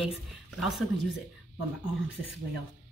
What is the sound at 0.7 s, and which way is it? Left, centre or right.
Speech, centre.